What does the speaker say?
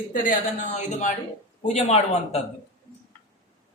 ಸಿಗ್ತದೆ, ಅದನ್ನು ಇದು ಮಾಡಿ ಪೂಜೆ ಮಾಡುವಂಥದ್ದು.